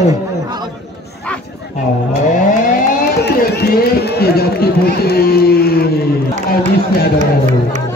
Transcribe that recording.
और देखिए तेजस की भूसी अवनीश यादव।